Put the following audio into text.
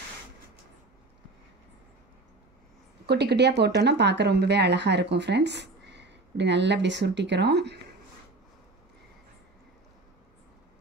குட்டி குட்டியாக போட்டோன்னா பார்க்க ரொம்பவே அழகாக இருக்கும் ஃப்ரெண்ட்ஸ். இப்படி நல்லா இப்படி சுருட்டிக்கிறோம்.